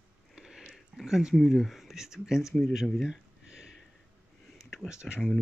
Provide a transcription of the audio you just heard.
Ganz müde. Bist du ganz müde schon wieder? Du hast doch schon genug.